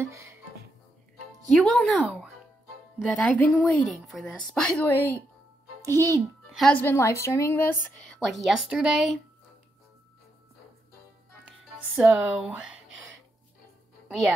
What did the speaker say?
You will know that I've been waiting for this. By the way, he has been live streaming this, like, yesterday. So, yeah.